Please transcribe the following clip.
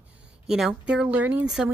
You know, they're learning so